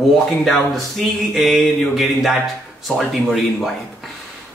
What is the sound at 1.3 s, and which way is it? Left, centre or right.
Speech, centre.